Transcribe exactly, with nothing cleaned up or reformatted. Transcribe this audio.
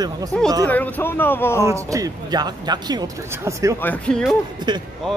네, 반갑습니다. 어머, 어떻게 나 이런 거 처음 나와봐. 아, 혹시 약, 야킹 어떻게 아세요? 아, 야킹이요? 네. 아.